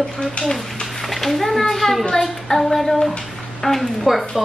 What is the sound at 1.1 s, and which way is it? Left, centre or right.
A child's voice, centre.